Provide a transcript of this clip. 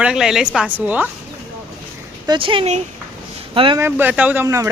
લઈ લઈશ પાછું હો. તો છે નહીં, હવે મેં બતાવું તમને. હમણાં.